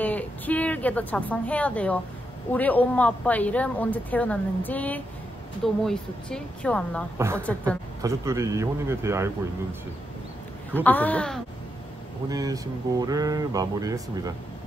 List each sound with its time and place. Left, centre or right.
0.0 s a woman's voice: centre
7.2 s speech: centre
10.7 s a woman's voice: centre
12.3 s speech: centre